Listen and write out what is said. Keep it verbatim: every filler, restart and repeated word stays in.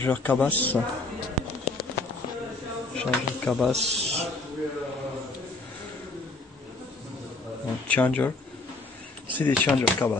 Cabasse. Chargeur Cabasse. Changer. C D Changer Cabasse.